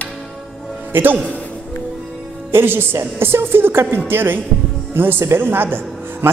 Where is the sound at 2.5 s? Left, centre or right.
Right.